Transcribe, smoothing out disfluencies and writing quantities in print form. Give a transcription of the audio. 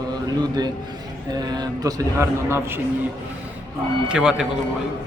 Люди досить гарно навчені кивати головою.